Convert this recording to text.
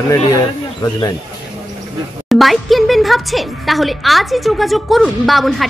Grenadier Regiment. Bike কিনবেন ভাবছেন? তাহলে আজই যোগাযোগ করুন বামনহাট।